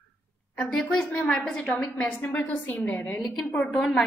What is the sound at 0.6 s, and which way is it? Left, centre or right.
Speech, centre.